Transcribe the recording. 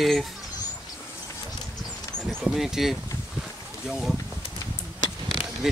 And the community of Jongo, I greet.